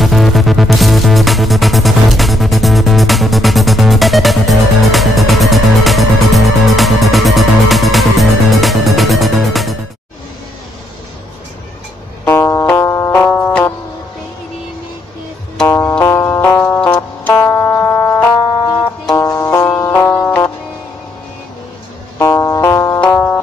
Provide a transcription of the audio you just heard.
(no speech)